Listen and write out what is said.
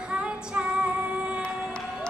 หายใจ